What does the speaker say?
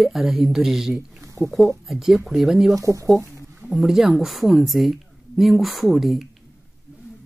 Arahindurije kuko agiye kureba niba koko umuryango ufunze n'ingufuri.